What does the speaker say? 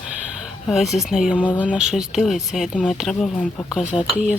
Зі знайомою вона щось дивиться, я думаю, треба вам показати. Я